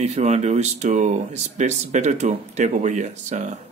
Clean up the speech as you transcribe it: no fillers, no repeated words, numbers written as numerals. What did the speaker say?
If you want to wish to split, it's better to take over here. So.